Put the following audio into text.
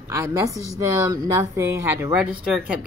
I messaged them, nothing, had to register, kept